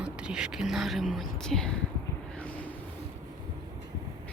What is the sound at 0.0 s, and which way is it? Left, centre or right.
Speech, centre.